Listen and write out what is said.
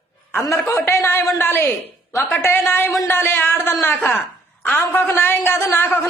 అందరికి ఒకటే న్యాయం ఉండాలి, ఒకటే న్యాయం ఉండాలి. ఆడదన్నాక ఆమెకొక న్యాయం కాదు, నాకొక.